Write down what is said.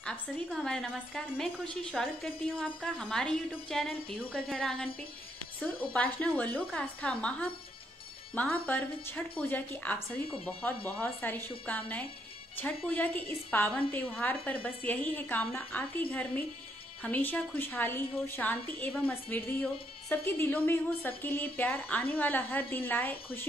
आप सभी को हमारा नमस्कार। मैं खुशी स्वागत करती हूँ आपका हमारे YouTube channel Pihu का घर आंगन पे। सुर उपासना व लोक आस्था महापर्व छठ पूजा की आप सभी को बहुत बहुत सारी शुभकामनाएं। छठ पूजा के इस पावन त्योहार पर बस यही है कामना, आपके घर में हमेशा खुशहाली हो, शांति एवं समृद्धि हो, सबके दिलों में हो, सबके लिए प्यार, आने वाला हर दिन लाए खुशी।